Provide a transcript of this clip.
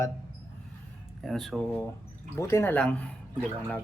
Yan, so buti na lang, di ba,